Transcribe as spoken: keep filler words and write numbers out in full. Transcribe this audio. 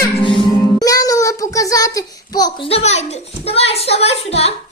Мянула показати фокус. Давай, давай, вставай сюди.